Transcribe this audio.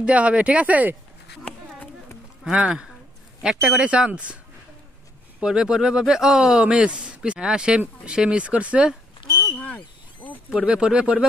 দেওয়া হবে, ঠিক আছে? হ্যাঁ, একটা করে চান্স। পড়বে পড়বে পড়বে, ও মিস। হ্যাঁ, সে মিস করছে। পড়বে পড়বে পড়বে।